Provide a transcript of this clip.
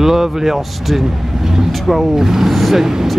Lovely Austin 12 centi.